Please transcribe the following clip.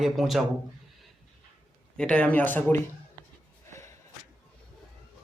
পৌঁছাবো, এটাই আমি আশা করি।